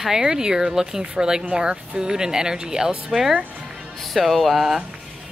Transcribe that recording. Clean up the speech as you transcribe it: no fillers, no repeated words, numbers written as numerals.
Tired, you're looking for like more food and energy elsewhere. So.